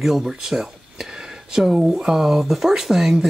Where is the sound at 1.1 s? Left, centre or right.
Right.